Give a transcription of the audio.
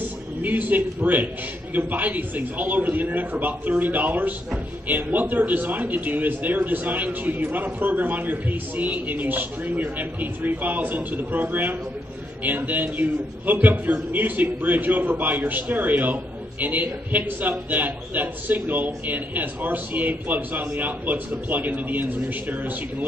Music Bridge. You can buy these things all over the internet for about $30. And what they're designed to do is they're designed to, you run a program on your PC and you stream your MP3 files into the program, and then you hook up your music bridge over by your stereo, and it picks up that signal and has RCA plugs on the outputs to plug into the ends of your stereo so you can